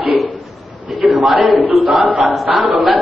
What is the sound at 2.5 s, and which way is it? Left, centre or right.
Speech, right.